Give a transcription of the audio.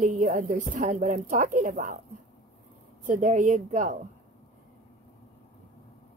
You understand what I'm talking about. So there you go.